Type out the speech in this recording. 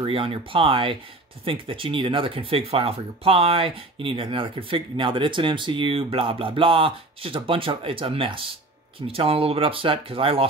On your Pi to think that you need another config file for your Pi, you need another config now that it's an MCU, blah, blah, blah. It's just a bunch of, it's a mess. Can you tell I'm a little bit upset? Because I lost